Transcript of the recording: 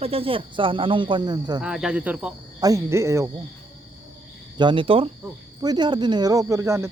Pa dyan, sir. Saan? Anong kwan yan, sir? Ah, janitor po. Ay, hindi. Ayaw ko. Janitor? Oh. Pwede hardinero, pero janitor.